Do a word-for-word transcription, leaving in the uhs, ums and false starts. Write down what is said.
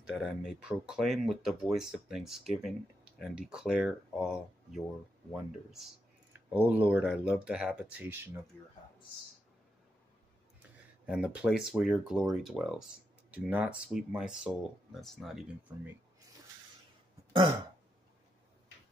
That I may proclaim with the voice of thanksgiving and declare all your wonders. O Lord, I love the habitation of your house and the place where your glory dwells. Do not sweep my soul. That's not even for me.